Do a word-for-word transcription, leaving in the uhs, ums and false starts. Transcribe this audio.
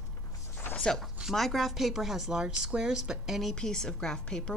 So my graph paper has large squares, but any piece of graph paper.